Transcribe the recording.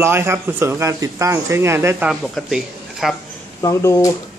ร้อยครับในส่วนของการติดตั้งใช้งานได้ตามปกตินะครับ ลองดู